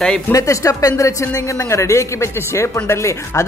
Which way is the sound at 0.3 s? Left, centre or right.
Left.